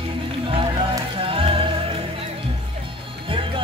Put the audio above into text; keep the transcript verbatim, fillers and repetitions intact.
In my lifetime.